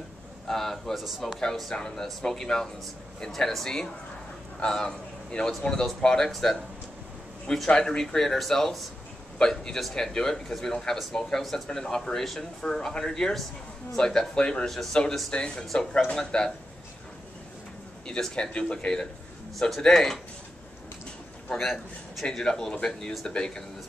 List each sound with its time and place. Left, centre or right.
0.5 s speech: centre
1.7 s a man's voice: centre
6.3 s speech: centre
7.6 s speech: centre
15.3 s speech: left
15.6 s speech: centre
18.3 s speech: centre
21.5 s speech: centre